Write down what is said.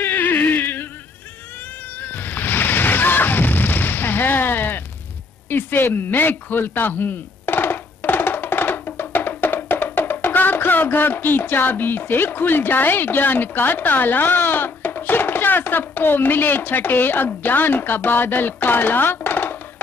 इसे मैं खोलता हूँ। क ख ग की चाबी से खुल जाए ज्ञान का ताला, शिक्षा सबको मिले छटे अज्ञान का बादल काला।